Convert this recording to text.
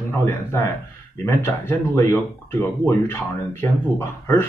中超联赛里面展现出了一个这个过于常人天赋吧。而。